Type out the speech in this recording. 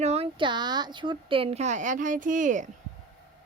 น้องจ๋าชุดเด่นค่ะ แอดให้ที่